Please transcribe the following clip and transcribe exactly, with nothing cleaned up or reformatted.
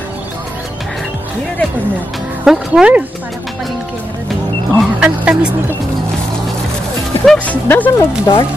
Nire-record mo. Of course. Para kang palengkera din. Oh. Ang tamis nito. It looks, doesn't look dark.